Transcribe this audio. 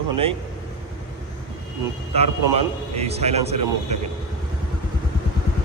নেই, তার প্রমাণ এই সাইলেন্সারের মুখ দেখেন।